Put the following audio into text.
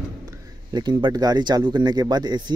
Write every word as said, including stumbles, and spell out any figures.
लेकिन बट गाड़ी चालू करने के बाद एसी।